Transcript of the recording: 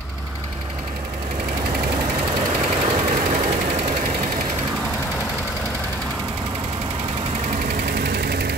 (no speech)